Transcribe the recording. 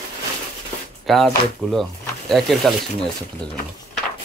কাজগুলো একের কালেকশন নিয়ে আসছে আপনাদের জন্য।